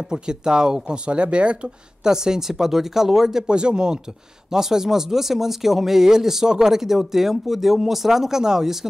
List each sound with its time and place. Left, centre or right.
0.1 s speech: centre
2.0 s speech: centre
3.4 s speech: right